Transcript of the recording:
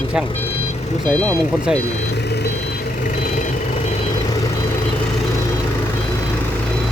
ช่าง อยู่ใส่นอมงคลใส่นี่